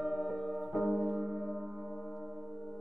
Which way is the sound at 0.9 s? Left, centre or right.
Centre.